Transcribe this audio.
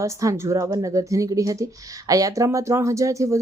સ્થાન જોરાવરનગરથી નીકળી હતી. આ યાત્રામાં 3000થી વધુ.